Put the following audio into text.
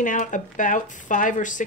Out about 5 or 6.